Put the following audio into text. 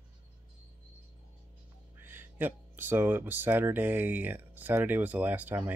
Yep, so it was Saturday. Saturday was the last time I